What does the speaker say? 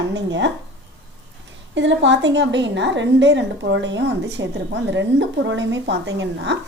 தண்ணிங்க. இதில் பார்த்தீங்க அப்படின்னா ரெண்டே ரெண்டு பொருளையும் வந்து சேர்த்துருக்கோம். அந்த ரெண்டு பொருளையுமே பார்த்தீங்கன்னா